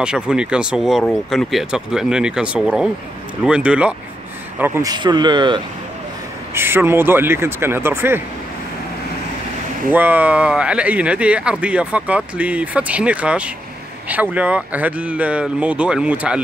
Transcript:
شافوني كنصور وكانوا كيعتقدوا انني كنصورهم، loin de là. راكم شفتوا الموضوع اللي كنت كنهضر فيه. وعلى اي هذه أرضية فقط لفتح نقاش حول هذا الموضوع المتعلق.